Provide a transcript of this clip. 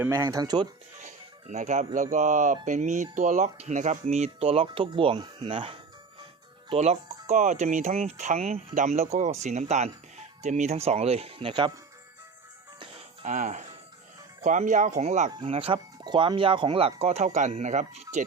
เป็นแม่แห้งทั้งชุด นะครับ แล้วก็เป็นมีตัวล็อกนะครับ มีตัวล็อกทุกบ่วงนะ ตัวล็อกก็จะมีทั้งดำแล้วก็สีน้ำตาล จะมีทั้งสองเลยนะครับ ความยาวของหลักนะครับ ความยาวของหลักก็เท่ากันนะครับ